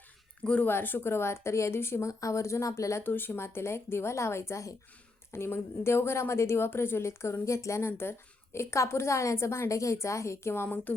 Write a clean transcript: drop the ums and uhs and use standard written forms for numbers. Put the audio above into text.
गुरुवार, शुक्रवार, तर या दिवशी मग आवर्जून आपल्याला तुळशी मातेला एक दिवा लावायचा आहे. आणि मग देवघरामध्ये दिवा प्रज्वलित करून घेतल्यानंतर एक कापूर जाळण्याचं भांडं घ्यायचं आहे किंवा मग तुम्ही.